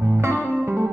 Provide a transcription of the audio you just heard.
(no speech)